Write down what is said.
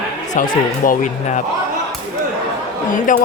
เสาสูงบอวินนะครับ จังหวะ